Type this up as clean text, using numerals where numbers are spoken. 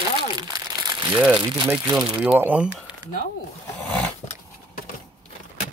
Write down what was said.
Yeah, you can make your own. You want one? No.